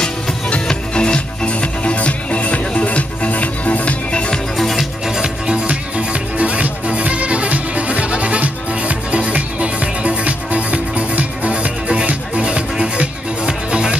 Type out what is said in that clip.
(no speech)